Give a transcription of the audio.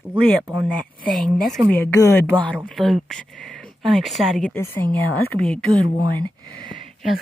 Lip on that thing. That's gonna be a good bottle, folks. I'm excited to get this thing out. That's gonna be a good one.